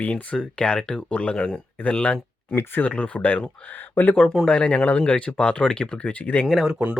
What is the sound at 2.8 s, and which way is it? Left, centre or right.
Speech, left.